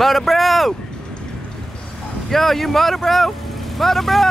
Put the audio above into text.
Moto Bro! Yo, you Moto Bro? Moto Bro!